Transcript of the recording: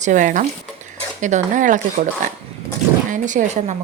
വേണം ഇതൊന്ന് ഇളക്കി കൊടുക്കാൻ. അതിന് ശേഷം.